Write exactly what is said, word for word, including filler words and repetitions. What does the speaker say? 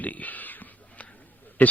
لئی۔